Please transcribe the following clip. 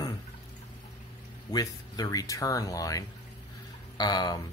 With the return line.